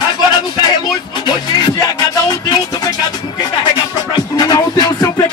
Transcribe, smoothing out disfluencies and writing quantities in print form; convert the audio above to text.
Agora nunca reluz. Hoje em dia cada um tem o seu pecado, porque carrega a própria cruz. Cada um tem o seu pecado.